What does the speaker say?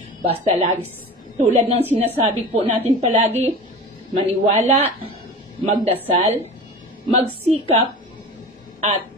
Basta lagi, tulad ng sinasabi po natin palagi, maniwala, magdasal, magsikap, at